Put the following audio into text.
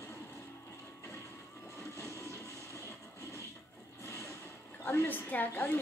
I'm just.